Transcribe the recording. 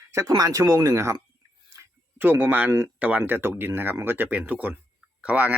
สักประมาณชั่วโมงหนึ่งอะครับ ช่วงประมาณตะวันจะตกดินนะครับ มันก็จะเป็นทุกคนเขาว่างั้น.